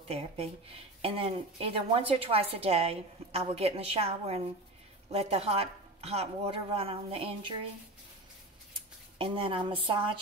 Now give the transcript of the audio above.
Therapy. And then either once or twice a day, I will get in the shower and let the hot, hot water run on the injury. And then I massage.